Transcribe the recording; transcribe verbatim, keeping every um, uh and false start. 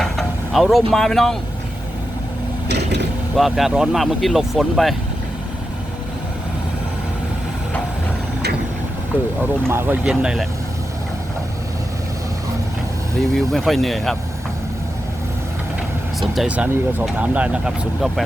เอาร่มมาพี่น้อง ว่าอากาศร้อนมากเมื่อกี้หลบฝนไป เออเอาร่มมาก็เย็นหน่อยแหละ รีวิวไม่ค่อยเหนื่อยครับ สนใจสถานีก็สอบถามได้นะครับ ศูนย์ เก้า แปด